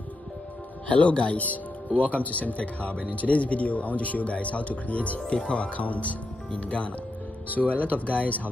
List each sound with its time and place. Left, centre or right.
0.8 s speech: left